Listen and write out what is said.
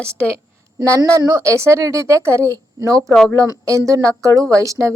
ಅಷ್ಟೆ. ನನ್ನನ್ನು ಹೆಸರಿಡದೆ ಕರಿ, no problem ಎಂದು ನಕ್ಕಳು ವೈಷ್ಣವಿ.